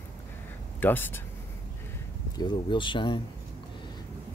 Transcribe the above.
Dust, your little wheel shine.